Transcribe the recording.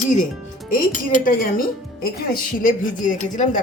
জিরে, এই জিরেটাই আমি এখানে শিলে ভিজিয়ে রেখেছিলাম।